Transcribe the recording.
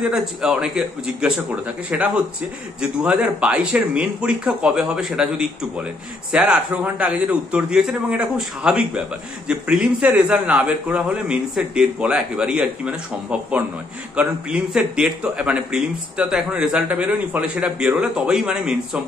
যেটা অনেকে জিজ্ঞাসা করে থাকে সেটা হচ্ছে যে 2022-এর মেন পরীক্ষা কবে হবে সেটা যদি একটু বলেন। স্যার 18 ঘন্টা আগে যেটা উত্তর দিয়েছেন, এবং এটা খুব স্বাভাবিক ব্যাপার যে প্রিলিমসের রেজাল্ট না বের করা হলে মেন্সের ডেট বলা একেবারেই আর কি মানে সম্ভবপর নয়, কারণ প্রিলিমসের ডেট তো মানে প্রিলিমসটা তো এখনো রেজাল্টটা বেরোয়নি, ফলে সেটা বেরোলে তবেই মানে মেন্স।